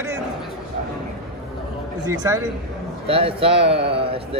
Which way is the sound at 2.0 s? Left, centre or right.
Centre.